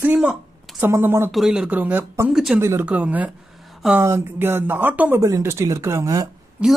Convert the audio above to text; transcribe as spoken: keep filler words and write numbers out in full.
Cinema சம்மந்தமான துறையில் இருக்கிறவங்க, பங்குச்சந்தையில் இருக்கிறவங்க, இந்த ஆட்டோமொபைல் இண்டஸ்ட்ரியில் இருக்கிறவங்க. இது.